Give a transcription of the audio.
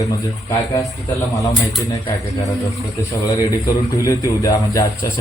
म्हणजे काय काय असतं त्याला मला माहिती नाही, काय काय करायचं असतं ते सगळं रेडी करून ठेवली होती. उद्या म्हणजे आजच्या.